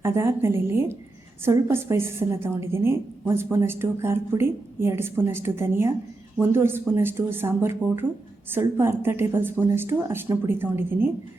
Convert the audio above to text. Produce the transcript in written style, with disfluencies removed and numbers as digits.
ಅದಾದಮೇಲೆ ಇಲ್ಲಿ ಸ್ವಲ್ಪ ಸ್ಪೈಸಸನ್ನು ತೊಗೊಂಡಿದ್ದೀನಿ. 1 ಸ್ಪೂನಷ್ಟು ಖಾರದ ಪುಡಿ, 2 ಸ್ಪೂನಷ್ಟು ಧನಿಯಾ, 1.5 ಸ್ಪೂನಷ್ಟು ಸಾಂಬಾರು ಪೌಡ್ರು, ಸ್ವಲ್ಪ ಅರ್ಧ ಟೇಬಲ್ ಸ್ಪೂನಷ್ಟು ಅರಿಶಿನ ಪುಡಿ ತೊಗೊಂಡಿದ್ದೀನಿ.